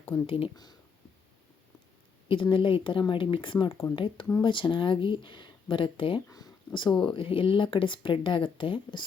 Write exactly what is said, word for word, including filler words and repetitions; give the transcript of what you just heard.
ಮಾಡ್ಕೊತೀನಿ. ಇದನ್ನೆಲ್ಲ ಈ ಥರ ಮಾಡಿ ಮಿಕ್ಸ್ ಮಾಡಿಕೊಂಡ್ರೆ ತುಂಬ ಚೆನ್ನಾಗಿ ಬರುತ್ತೆ. ಸೊ ಎಲ್ಲ ಕಡೆ ಸ್ಪ್ರೆಡ್ ಆಗುತ್ತೆ.